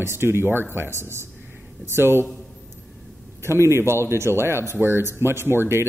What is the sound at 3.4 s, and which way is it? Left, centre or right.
Speech, right.